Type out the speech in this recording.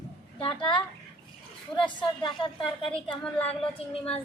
ডাঁটা, সুরেশ্বর ডাঁটার তরকারি কেমন লাগলো চিংড়ি মাছ?